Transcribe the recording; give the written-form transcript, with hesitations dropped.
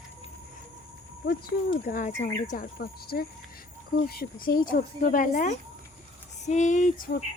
প্রচুর গাছ আমাদের চারপাশটা, খুব সুন্দর। সেই ছোট্টবেলায়, সেই ছোট্ট।